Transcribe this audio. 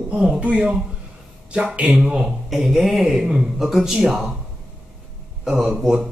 哦，对哦，遮闲哦。会的，根据啊，我。